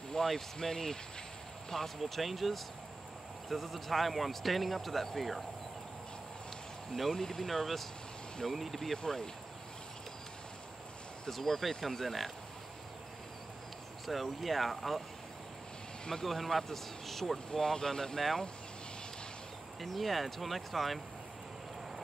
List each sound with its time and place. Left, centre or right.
0.1 s speech: centre
2.0 s speech: centre
6.9 s speech: centre
8.9 s speech: centre
11.2 s speech: centre
14.0 s speech: centre
16.1 s speech: centre
17.5 s speech: centre
19.8 s speech: centre